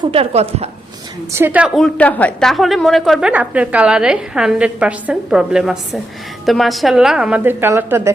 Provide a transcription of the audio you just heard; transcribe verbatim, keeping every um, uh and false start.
ফুটার কথা, সেটা উল্টা হয়, তাহলে মনে করবেন আপনার কালারে hundred percent problem আছে। তো মাশাল্লাহ আমাদের কালারটা।